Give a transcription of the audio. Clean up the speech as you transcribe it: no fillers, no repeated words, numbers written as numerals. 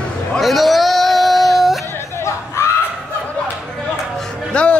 Hey, no. No.